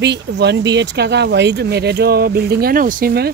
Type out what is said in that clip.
भी 1 BHK का वही मेरे जो बिल्डिंग है ना उसी में।